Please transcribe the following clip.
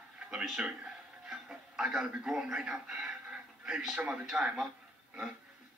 Let me show you. I gotta be going right now. Maybe some other time, huh? Huh?